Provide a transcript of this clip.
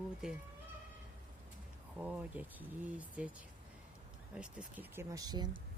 Люди ходять, їздять. Бачите, скільки машин.